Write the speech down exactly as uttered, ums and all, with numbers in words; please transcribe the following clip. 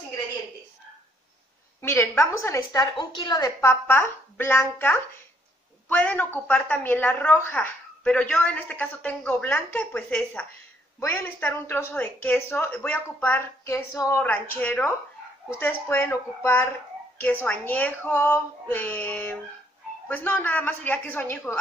Ingredientes. Miren, vamos a necesitar un kilo de papa blanca. Pueden ocupar también la roja, pero yo en este caso tengo blanca y pues esa. Voy a necesitar un trozo de queso, voy a ocupar queso ranchero. Ustedes pueden ocupar queso añejo, eh, pues no, nada más sería queso añejo.